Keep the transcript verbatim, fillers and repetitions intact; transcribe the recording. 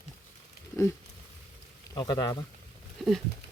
อืม เอากระตาปะ